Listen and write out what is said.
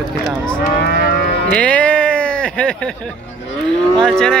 Ketamiz. Alisher.